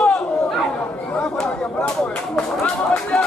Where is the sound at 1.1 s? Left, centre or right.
Centre.